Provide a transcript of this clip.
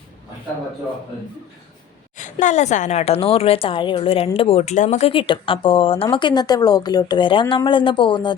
നല്ല സാധനം കേട്ടോ. 100 രൂപ താഴെയുള്ളൂ. 2 ബോട്ടിൽ നമുക്ക് കിട്ടും. അപ്പോൾ നമുക്ക് ഇന്നത്തെ വ്ളോഗിലോട്ട് വരാം. നമ്മളിന്ന് പോകുന്നത്.